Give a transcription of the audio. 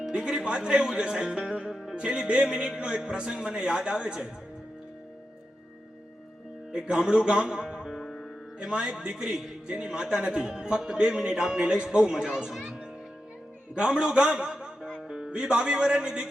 દીકરી પાત્ર એવું છે સાહેબ. છેલ્લી 2 મિનિટનો એક પ્રસંગ મને યાદ આવે છે. એક ગામડું ગામ, એમાં એક દીકરી જેની માતા નથી. ફક્ત 2 મિનિટ આપને લઈશ, બહુ મજા આવશે. ગામડું ગામ, 20-22 વર્ષની દીકરી.